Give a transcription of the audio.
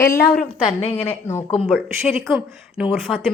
എല്ലാവരും തന്നെ ഇങ്ങനെ നോക്കുമ്പോൾ ശരിക്കും നൂർ ഫാത്തിമ.